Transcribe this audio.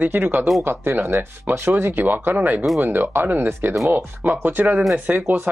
できるかどうかっていうのはね、まあ、正直わからない部分ではあるんですけども、まあ、こちらでね、成功さ